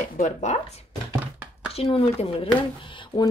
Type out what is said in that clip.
Bărbați. Și nu în ultimul rând, un